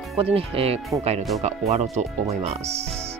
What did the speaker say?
ここでね、今回の動画終わろうと思います。